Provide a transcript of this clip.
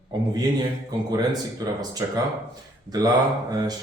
Omówienie konkurencji, która Was czeka dla